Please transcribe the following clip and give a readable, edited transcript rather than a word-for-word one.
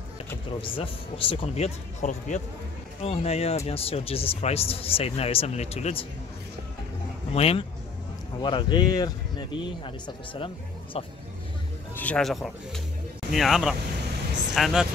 يقدروا بزاف، وخصو يكون بيض، خروف بيض. وهنايا bien sûr Jesus Christ، سيدنا عيسى ملي تولد. المهم هو راه غير نبي عليه الصلاة والسلام، صافي، ماشي شي حاجة أخرى. الدنيا عامرة الزحامات.